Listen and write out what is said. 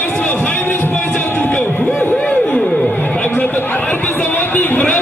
Heinrich powiedział tylko uhu. Także to twardy zawodnik.